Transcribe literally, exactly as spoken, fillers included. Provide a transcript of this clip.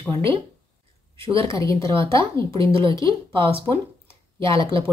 Sugar కరిగిన తర్వాత ఇప్పుడు ఇందులోకి పావు స్పూన్ యాలకుల పొడి.